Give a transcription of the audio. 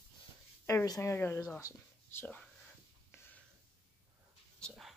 Everything I got is awesome. So.